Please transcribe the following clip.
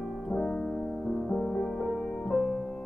(no speech)